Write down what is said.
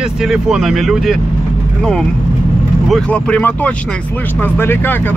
С телефонами люди, ну, выхлоп прямоточный, слышно сдалека, когда